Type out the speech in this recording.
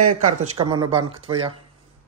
Карточка Монобанк твоя?